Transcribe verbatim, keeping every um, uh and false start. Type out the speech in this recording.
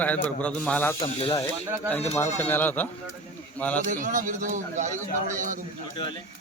आहेत भरपूर. अजून माल आज संपलेला आहे, कारण की माल कमी आला होता. माल आज कमी.